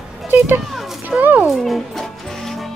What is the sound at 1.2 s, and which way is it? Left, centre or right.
Music, right.